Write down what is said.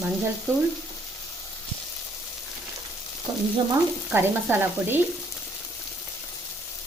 மஞ்சள் தூள், கொஞ்சமாக கறி மசாலா பொடி.